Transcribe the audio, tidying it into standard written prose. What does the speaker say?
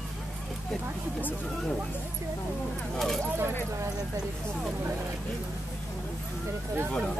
Et voilà.